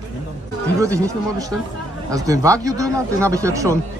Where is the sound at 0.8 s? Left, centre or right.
Centre.